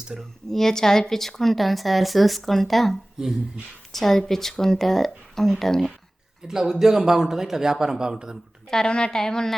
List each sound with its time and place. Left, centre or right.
0.2 s a woman's voice: centre
6.5 s a man's voice: centre
8.7 s speech: left